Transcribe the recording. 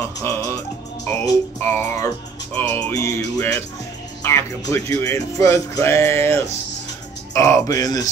O-R-O-U-S. I can put you in first class up in the